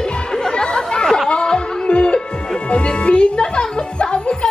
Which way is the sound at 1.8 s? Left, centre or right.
Left.